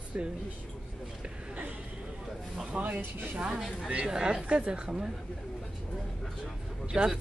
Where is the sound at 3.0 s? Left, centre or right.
Right.